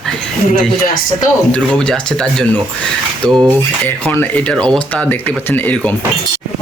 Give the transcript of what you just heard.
দুর্গাপুজো আসছে তো, দুর্গাপূজা আসছে তার জন্য। তো এখন এটার অবস্থা দেখতে পাচ্ছেন এরকম।